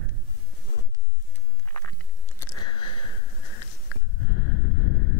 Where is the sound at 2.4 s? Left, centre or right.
Left.